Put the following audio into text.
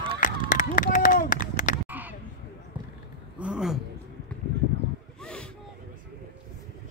Super, Jungs!